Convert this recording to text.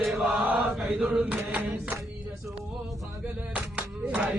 കൈതൊഴുന്നേ. ശരീരശോഭകലരും.